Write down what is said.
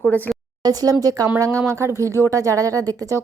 করেছিলাম। বলছিলাম যে কামরাঙা মাখার ভিডিওটা যারা যারা দেখতে চাও।